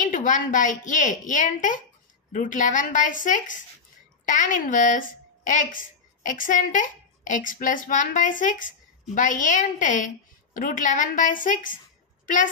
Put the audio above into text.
Into 1 by a, a అంటే root 11 by 6 tan inverse x, x అంటే x plus 1 by 6 by a అంటే root 11 by 6 plus.